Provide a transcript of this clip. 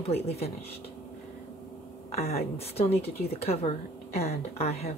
Completely finished. I still need to do the cover, and I have